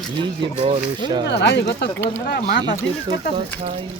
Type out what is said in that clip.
ভিজে বরষা, শীতে তো কথাই।